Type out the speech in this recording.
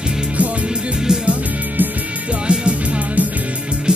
Komm, gib mir deine Hand.